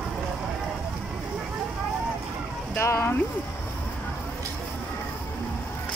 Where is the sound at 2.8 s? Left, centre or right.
Left.